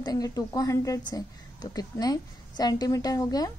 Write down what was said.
देंगे 2 को 100 से, तो कितने सेंटीमीटर हो गया?